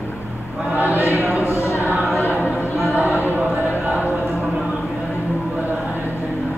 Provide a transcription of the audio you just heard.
Waalaikumsalam warahmatullahi wabarakatuh.